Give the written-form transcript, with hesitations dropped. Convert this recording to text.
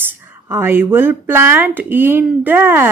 I will plant in dash.